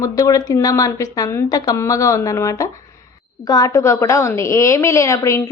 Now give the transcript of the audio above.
ముద్ద కూడా తిందామా అనిపిస్తుంది, అంత కమ్మగా ఉందన్నమాట. ఘాటుగా కూడా ఉంది. ఏమీ లేనప్పుడు ఇంట్లో.